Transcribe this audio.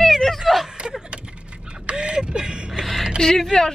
J'ai peur.